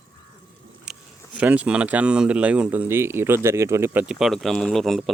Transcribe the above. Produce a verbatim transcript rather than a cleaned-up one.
Friends, మన channel నుండి live ఉంటుంది. ఈరోజు జరిగేటువంటి ప్రత్తిపాడు గ్రామంలో రెండు.